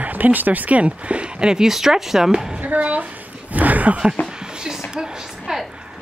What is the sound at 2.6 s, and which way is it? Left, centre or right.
Speech, right.